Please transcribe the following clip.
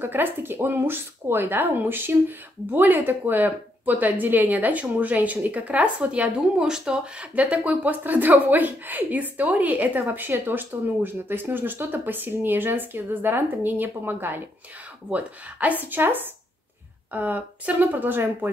Как раз-таки он мужской, да, у мужчин более такое потоотделение, да, чем у женщин. И как раз вот я думаю, что для такой постродовой истории это вообще то, что нужно. То есть нужно что-то посильнее. Женские дезодоранты мне не помогали. Вот. А сейчас все равно продолжаем пользоваться.